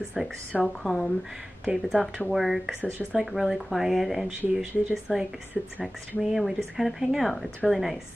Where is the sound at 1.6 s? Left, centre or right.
Centre.